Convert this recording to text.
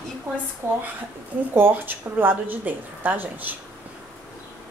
E com esse corte pro lado de dentro, tá, gente?